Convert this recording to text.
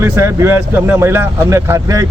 સાહેબ, ડીવાયએસપી અમને મહિલા, અમને ખાતરી.